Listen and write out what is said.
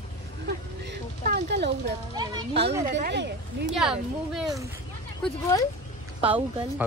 पागल औरत, पागल। क्या मुंह में कुछ बोल। पागल।